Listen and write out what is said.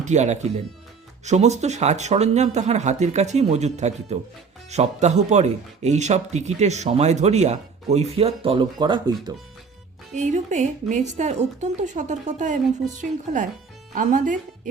আঁটিয়া রাখিলেন। সমস্ত সাজ সরঞ্জাম তাহার হাতের কাছেই মজুদ থাকিত। সপ্তাহ পরে এই সব টিকিটের সময় ধরিয়া কৈফিয়ত তলব করা হইত। এইরূপে মেজদার অত্যন্ত সতর্কতা এবং সুশৃঙ্খলায় আমাদের।